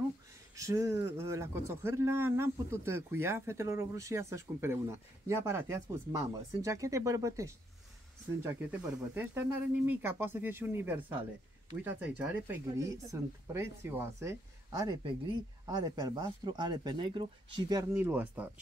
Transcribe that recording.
Și la Coțohârla n-am putut cu ea, fetelor au vrut și ea să-și cumpere una. Neapărat, i-a spus, mamă, sunt giachete bărbătești. Sunt giachete bărbătești, dar n-are nimic, poate să fie și universale. Uitați aici, are pe gri, sunt prețioase, are pe gri, are pe albastru, are pe negru și vernilul ăsta.